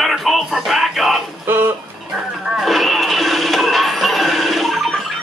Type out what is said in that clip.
Better call for backup!